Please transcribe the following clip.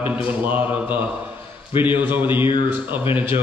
I've been doing a lot of videos over the years of Venagio.